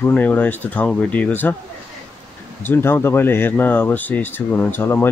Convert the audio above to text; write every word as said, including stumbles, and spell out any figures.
पूर्ण एउटा यस्तो ठाउँ भेटिएको छ, जुन ठाउँ तपाईँले हेर्न अवश्य इच्छुक हुनुहुन्छ होला। मैले।